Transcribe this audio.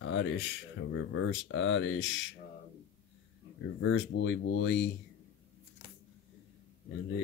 Oddish, a reverse Oddish. Reverse boy boy. And